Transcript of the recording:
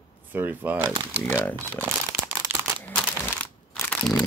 35, you guys. So.